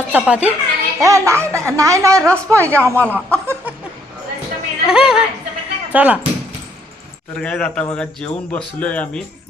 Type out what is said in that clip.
चपाती. ए, नाही नाही नाही, रस पाहिजे आम्हाला. चला. तर काय, आता बघा, जेवून बसलोय आम्ही.